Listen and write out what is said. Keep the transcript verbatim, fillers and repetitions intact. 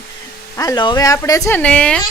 હાલો, હવે આપણે છે ને.